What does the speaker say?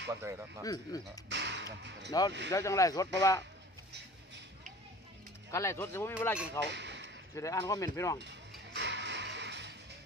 ก่อนก็ได้ดอกเนาะ เดี๋ยวจั่งไลฟ์สด เพราะว่าการไลฟ์สดสิบ่มีเวลากินข้าว สิได้อ่านคอมเมนต์พี่น้อง